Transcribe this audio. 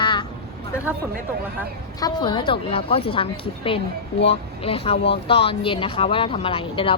แล้วถ้าฝนไม่ตกล่ะคะ ถ้าฝนไม่ตกเราก็จะทำคลิปเป็น vlog เลยค่ะ vlog ตอนเย็นนะคะ ว่าเราทำอะไรเดี๋ยวเรา